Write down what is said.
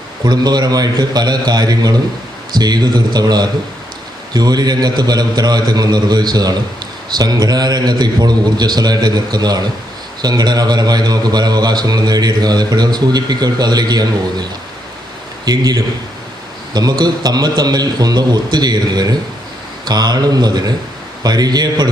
കുടുംബപരമായിട്ട് പല കാര്യങ്ങളും ചെയ്തു തീർത്തവളാണ്. ജോലി രംഗത്ത് പല ഉത്തരവാദിത്തങ്ങളും നിർവഹിച്ചതാണ്. സംഘടനാ രംഗത്ത് ഇപ്പോൾ ഊർജ്ജസ്വലമായിട്ട് നിൽക്കുന്നതാണ്. സംഘടനാപരമായി നമുക്ക് പല അവകാശങ്ങളും നേടിയെടുക്കുന്നത് അതേപോലെ സൂചിപ്പിക്കപ്പെട്ടു, അതിലേക്ക് ഞാൻ പോകുന്നില്ല. എങ്കിലും നമുക്ക് തമ്മിൽ തമ്മിൽ ഒന്ന് ഒത്തുചേരുന്നതിന്, കാണുന്നതിന്, പരിചയപ്പെടുന്നതിന്.